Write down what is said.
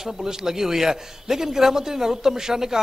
में पुलिस लगी हुई है। लेकिन गृह मंत्री नरोत्तम मिश्रा ने कहा।